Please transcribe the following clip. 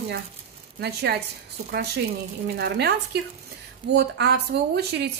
Начать с украшений именно армянских. Вот, а в свою очередь